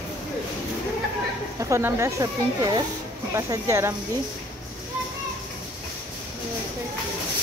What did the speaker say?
এখন আমরা শপিং শেষ, বাসায় যারাম গি।